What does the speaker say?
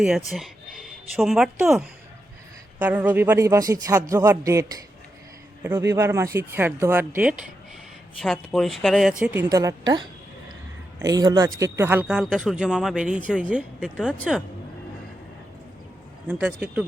আছে সোমবার তো, কারণ রবিবারই মাসির ছাদ ধোয়ার ডেট, রবিবার মাসির ছাদ ধোয়ার ডেট। ছাদ পরিষ্কার হয়ে আছে তিনতলারটা। এই হলো আজকে একটু হালকা হালকা সূর্য মামা বেরিয়েছে, ওই যে দেখতে পাচ্ছ, কিন্তু আজকে একটু।